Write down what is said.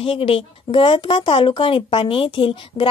हेगडे, गळतगा तालुका निपाणी येथील.